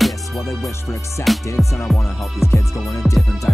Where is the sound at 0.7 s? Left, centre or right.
Left.